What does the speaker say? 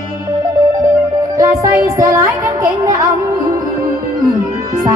ละใส่เสื้อลายกางเกงดำ